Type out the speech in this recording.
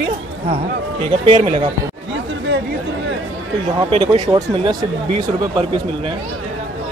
हाँ ठीक है, पेयर मिलेगा आपको 20 रुपये, 20 रुपये। तो यहाँ पे देखो शॉर्ट्स मिल रहे हैं, सिर्फ 20 रुपये पर पीस मिल रहे हैं।